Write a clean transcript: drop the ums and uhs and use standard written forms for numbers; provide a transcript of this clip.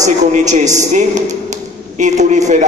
Con i cesti, i turifera.